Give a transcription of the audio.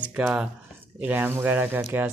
इसका रैम वगैरह का क्या।